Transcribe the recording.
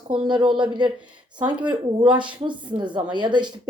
Konuları olabilir. Sanki böyle uğraşmışsınız ama ya da işte.